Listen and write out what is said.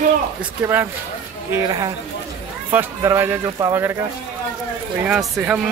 इसके बाद ये रहा फर्स्ट दरवाज़ा जो पावागढ़ का, तो यहाँ से हम।